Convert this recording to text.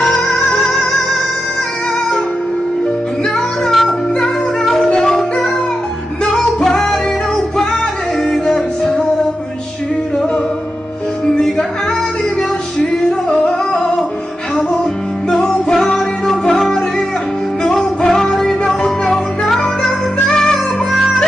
No, no, no, no, no, no. Nobody, nobody. 다른 사람은 싫어. 네가 아니면 싫어. I want nobody, nobody, nobody, no, no, no, no, nobody.